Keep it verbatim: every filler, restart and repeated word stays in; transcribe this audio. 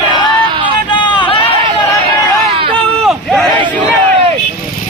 Maratha! Jai Shivarai!